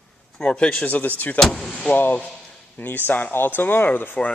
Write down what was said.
For more pictures of this 2012 Nissan Altima or the